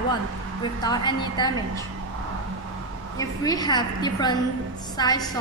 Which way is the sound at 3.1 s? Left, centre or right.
Centre.